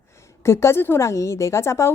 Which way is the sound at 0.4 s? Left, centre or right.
Left.